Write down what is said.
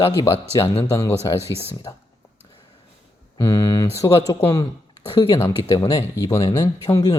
짝이 맞지 않는다는 것을 알 수 있습니다. 수가 조금 크게 남기 때문에 이번에는 평균을